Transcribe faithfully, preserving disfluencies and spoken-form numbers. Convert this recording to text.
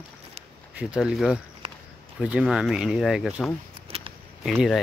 शीतलीको खोजीमा हामी हिँडिरहेका छौँ, हिँडिरहेका।